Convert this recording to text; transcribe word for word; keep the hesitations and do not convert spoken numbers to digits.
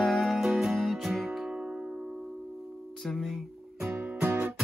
Magic to me.